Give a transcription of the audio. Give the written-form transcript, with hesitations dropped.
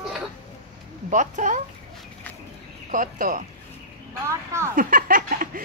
Bottle? Koto. Botol.